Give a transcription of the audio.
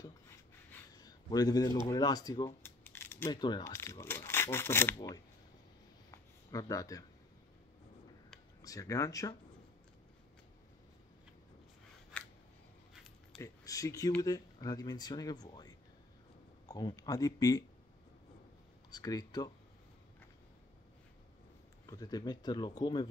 Volete vederlo con l'elastico? Metto l'elastico allora, posta per voi. Guardate, si aggancia e si chiude alla dimensione che vuoi, con ADP scritto. Potete metterlo come